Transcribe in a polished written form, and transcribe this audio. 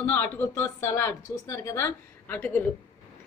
అటుకులతో సలాడ్ చూస్తున్నారు కదా, అటుకులు.